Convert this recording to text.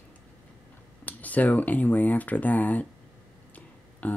So anyway, after that,